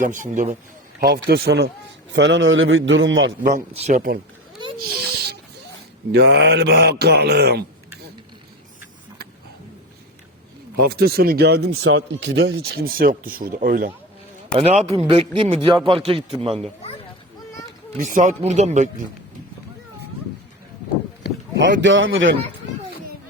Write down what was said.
Şimdi ben. Hafta sonu falan öyle bir durum var. Ben şey yaparım. Gel bakalım. Hafta sonu geldim saat 2'de hiç kimse yoktu şurada öyle. E ne yapayım, bekleyeyim mi? Diğer parka gittim ben de. Bir saat burada mı bekleyeyim? Hadi devam edelim.